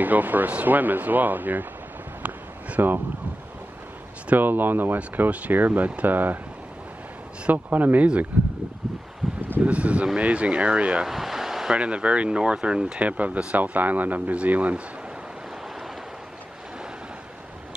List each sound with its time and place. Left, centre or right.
0.0 s speech: right
2.8 s speech: right
4.4 s speech: right
6.1 s speech: right
7.5 s speech: right
9.2 s a sound: centre
9.6 s speech: right
11.1 s a sound: centre
11.7 s speech: right
13.0 s speech: right